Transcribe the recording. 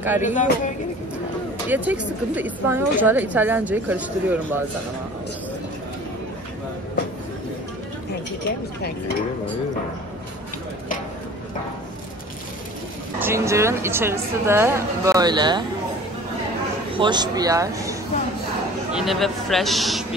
Cariño. Ya tek sıkıntı İspanyolca ile İtalyancayı karıştırıyorum bazen ama. Pancake yer misin pancake? Ginger'ın içerisi de böyle. Hoş bir yer. Yeni ve fresh bir